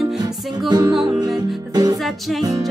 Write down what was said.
A single moment, the things that change.